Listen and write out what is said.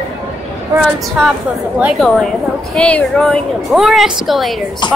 We're on top of Legoland. Okay, we're going to more escalators.